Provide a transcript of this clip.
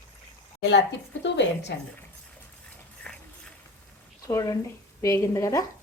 ఇలా తిప్పుతూ వేయించండి. చూడండి వేగింది కదా.